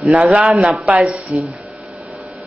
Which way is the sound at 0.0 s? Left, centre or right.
Right.